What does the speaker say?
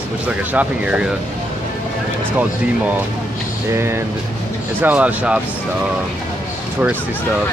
Which is like a shopping area. It's called D'Mall, and it's got a lot of shops, touristy stuff.